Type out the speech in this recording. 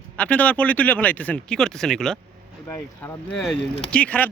আপনি তো আবার পলি তুলে ফেলাইতেছেন, কি করতেছেন এগুলো? ভাই খারাপ। কি খারাপ?